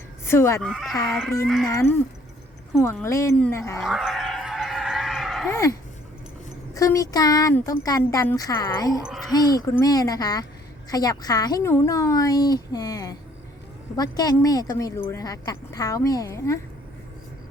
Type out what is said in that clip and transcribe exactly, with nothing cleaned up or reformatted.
ส่วนทารินนั้น ห่วงเล่นนะคะ อ่ะ คือมีการต้องการดันขาให้คุณแม่นะคะ ขยับขาให้หนูหน่อย หรือว่าแกล้งแม่ก็ไม่รู้นะคะ กัดเท้าแม่นะ